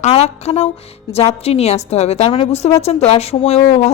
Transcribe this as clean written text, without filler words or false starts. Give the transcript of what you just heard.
আর একখানাও যাত্রী নিয়ে আসতে হবে। তার মানে বুঝতে পারছেন তো, আর সময়ও।